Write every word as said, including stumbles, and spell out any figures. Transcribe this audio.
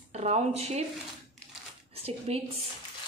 Round shape stick beads.